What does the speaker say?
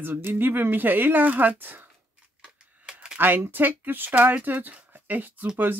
Also die liebe Michaela hat einen Tag gestaltet. Echt super.